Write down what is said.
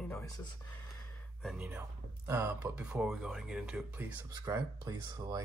Noises, then you know. But before we go ahead and get into it, please subscribe, please like.